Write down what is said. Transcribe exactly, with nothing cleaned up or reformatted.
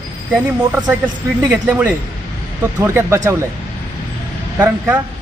त्यांनी मोटरसायकल स्पीडने घेतल्यामुळे तो थोडक्यात बचावला आहे. कारण का?